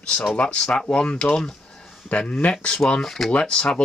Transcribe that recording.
So that's that one done. The next one, let's have a